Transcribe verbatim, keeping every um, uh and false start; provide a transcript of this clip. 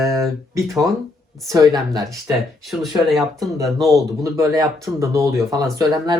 Bir ton söylemler. İşte şunu şöyle yaptın da ne oldu? Bunu böyle yaptın da ne oluyor falan söylemler.